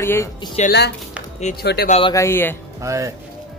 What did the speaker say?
ये चेला ये छोटे बाबा का ही है। हाय।